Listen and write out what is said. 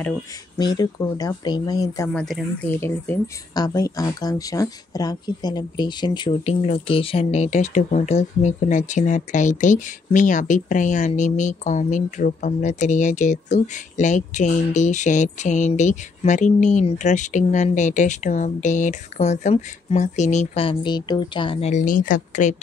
మీరు కూడా ప్రేమ ఎంత మధురం serial fame Abhay Akanksha Rakhi celebration shooting location latest photos మీకు నచ్చినట్లయితే మీ అభిప్రాయాన్ని మీ కామెంట్ రూపంలో తెలియజేస్తూ లైక్ చేయండి, షేర్ చేయండి. మరిన్ని interesting and latest updates కోసం మా సినీ ఫ్యామిలీ 2 ఛానల్ని సబ్స్క్రైబ్.